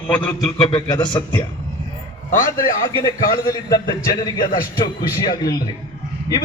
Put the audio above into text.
ಮೊದಲು ತಿಳ್ಕೋಬೇಕಾದ ಸತ್ಯ. ಆದರೆ ಆಗಿನ ಕಾಲದಲ್ಲಿದ್ದಂತ ಜನರಿಗೆ ಅದಷ್ಟು ಖುಷಿ ಆಗ್ಲಿಲ್ರಿ.